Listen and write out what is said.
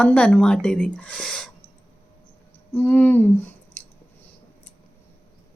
ఉందన్నమాట ఇది.